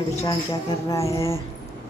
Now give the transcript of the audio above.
विशाल क्या कर रहा है?